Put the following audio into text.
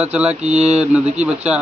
पता चला कि ये नज़दीकी बच्चा।